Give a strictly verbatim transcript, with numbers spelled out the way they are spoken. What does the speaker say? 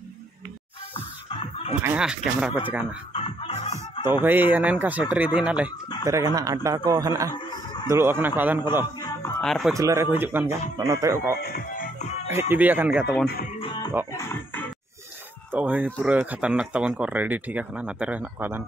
आया कैमरा को चकाना। तो भाई एनका सेटर इदी नाले तेरे गना अड्डा को हना दुड़ुब अकना को आदन को और पछले रे को हिजुक कान गया तो नते को हेज इदी अकन गया तबन। तो तो भाई पूरा खतरनाक तबन को रेडी ठीक है नते रे को आदन।